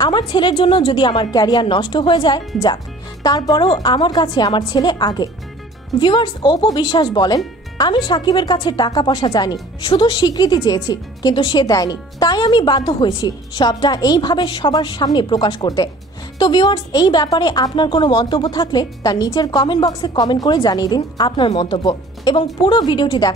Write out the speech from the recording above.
আমার ছেলের জন্য যদি আমার ক্যারিয়ার নষ্ট হয়ে যায় যাক, তারপরেও আমার কাছে আমার ছেলে আগে। ভিউয়ার্স, অপু বিশ্বাস বলেন, আমি সাকিবের কাছে টাকা পয়সা চাইনি, শুধু স্বীকৃতি চেয়েছি, কিন্তু সে দেয়নি, তাই আমি বাধ্য হয়েছি সবটা এইভাবে সবার সামনে প্রকাশ করতে। তো ভিউয়ার্স, এই ব্যাপারে আপনার কোনো মন্তব্য থাকলে তার নিচের কমেন্ট বক্সে কমেন্ট করে জানিয়ে দিন আপনার মন্তব্য এবং পুরো ভিডিওটি।